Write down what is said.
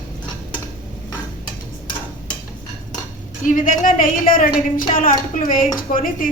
ఈ విధంగా నెయ్యిలో 2 నిమిషాలు అటుకులు వేయించుకొని.